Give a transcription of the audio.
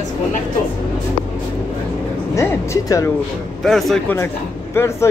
Ez konnektor? Ne, Cicero. Persze, hogy konnektor. Persze.